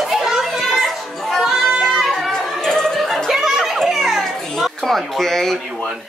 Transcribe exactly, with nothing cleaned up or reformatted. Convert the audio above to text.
Get out of here! Come on, Kay. twenty-one.